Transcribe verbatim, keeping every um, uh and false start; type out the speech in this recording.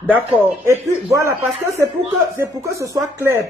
D'accord. Et puis, voilà, parce que c'est pour que, c'est pour que ce soit clair.